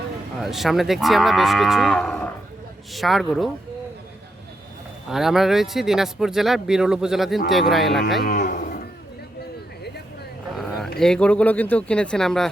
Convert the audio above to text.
সামনে দেখছি আমরা বেশ কিছু ষাঁড় গরু। আর আমরা রয়েছি দিনাজপুর জেলার বিরল উপজেলাধীন তেঘরা এলাকায়। এই গরুগুলো কিন্তু কিনেছেন আমরা।